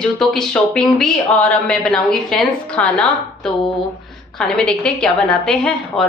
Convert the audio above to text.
जूतों की शॉपिंग भी, और अब मैं बनाऊंगी फ्रेंड्स खाना। तो खाने में देखते हैं क्या बनाते हैं। और